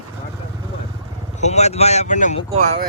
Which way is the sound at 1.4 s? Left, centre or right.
Left.